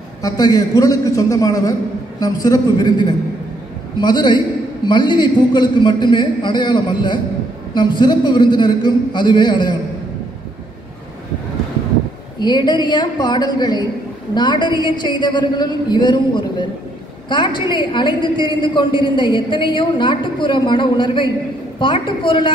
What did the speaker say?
அத்தகைய குரலுக்கு சொந்தமானவர் நம் சிறப்பு விருந்தினர். மதுரை மல்லிகை பூக்களுக்கு மட்டுமே அடையாளம் அல்ல, நம் சிறப்பு விருந்தினருக்கும் அதுவே அடையாளம். ஏடறியா பாடல்களை நாடறியச் செய்தவர்களுள் இவரும் ஒருவர். காற்றிலே அலைந்து திரிந்து கொண்டிருந்த எத்தனையோ நாட்டுப்புற மன உணர்வை பாட்டுப் பொருளாக.